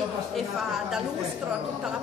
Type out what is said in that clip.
e fa da lustro a tutta la